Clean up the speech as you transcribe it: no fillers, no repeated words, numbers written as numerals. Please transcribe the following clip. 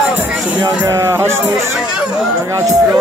Some young hustlers, young entrepreneurs.